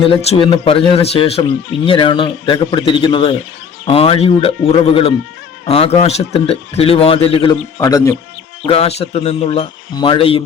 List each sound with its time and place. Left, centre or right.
0.1 s speech: left
8.6 s speech: left